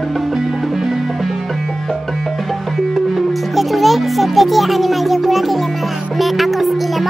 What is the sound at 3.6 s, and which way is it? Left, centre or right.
Speech, centre.